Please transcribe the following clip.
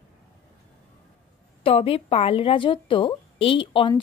তবে পাল রাজত্ব এই অঞ্চল।